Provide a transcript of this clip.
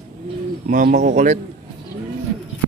Mga makukulit.